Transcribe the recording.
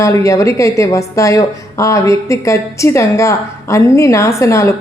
ఎవరికైతే వస్తాయో ఆ వ్యక్తి ఖచ్చితంగా అన్ని నాశనాలు.